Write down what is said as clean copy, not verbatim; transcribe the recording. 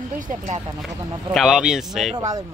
Sándwich de plátano, porque no probé, Estaba bien seco. No he probado el.